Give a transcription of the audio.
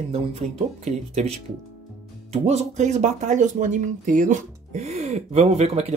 Não enfrentou, porque ele teve, tipo, duas ou três batalhas no anime inteiro. Vamos ver como é que ele